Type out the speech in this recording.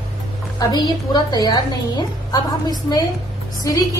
अभी ये पूरा तैयार नहीं है। अब हम इसमें सिरी की